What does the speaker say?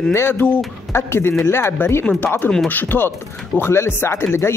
نادو أكد إن اللاعب بريء من تعاطي المنشطات، وخلال الساعات اللي جاية.